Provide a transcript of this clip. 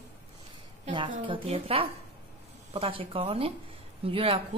Ja, kjo tjetra. Po ta shikoni, ngjyra.